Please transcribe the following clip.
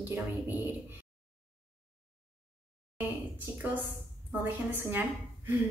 Quiero vivir. Chicos, no dejen de soñar.